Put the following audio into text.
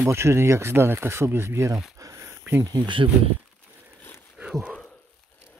Zobaczyli, jak z daleka sobie zbieram pięknie grzyby. Uff.